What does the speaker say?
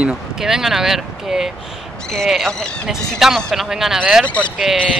Que vengan a ver, que o sea, necesitamos que nos vengan a ver porque.